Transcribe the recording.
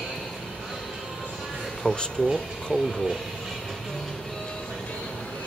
Post-war, Cold War.